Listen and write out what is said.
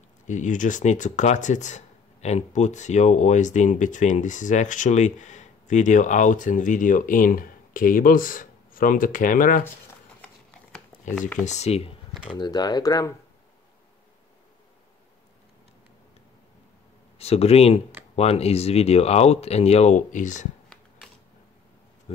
You just need to cut it and put your OSD in between. This is actually video out and video in cables from the camera, as you can see on the diagram. So green one is video out and yellow is